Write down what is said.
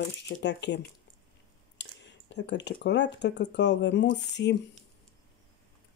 Jeszcze taka czekoladka kakaowa, musli.